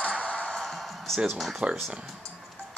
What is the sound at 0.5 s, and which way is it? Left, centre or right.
Music, centre.